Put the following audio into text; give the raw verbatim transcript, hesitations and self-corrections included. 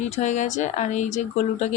হয়ে গেছে। আর এই যে গোলুটাকে।